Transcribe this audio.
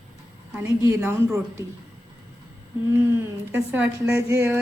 आणि घी लावून रोटी. कसं वाटलं जेवण?